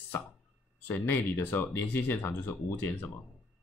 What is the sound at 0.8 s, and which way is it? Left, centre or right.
Speech, left.